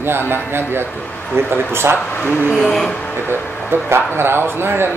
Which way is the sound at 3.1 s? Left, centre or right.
Left.